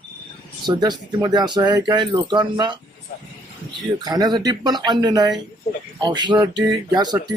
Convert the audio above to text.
सध्या स्थितीमध्ये असं आहे काय लोकांना खाण्यासाठी पण अन्न नाही, औषधासाठी, गॅससाठी.